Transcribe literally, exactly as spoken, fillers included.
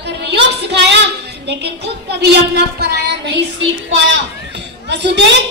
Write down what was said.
योग सिखाया, लेकिन खुद कभी अपना पराया नहीं सीख पाया। वसुदेव।